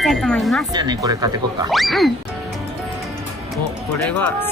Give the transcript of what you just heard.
たいと思います。じゃあね、これ買ってこうか。うん。お、これは。